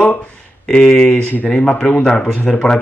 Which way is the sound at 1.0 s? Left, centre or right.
Left.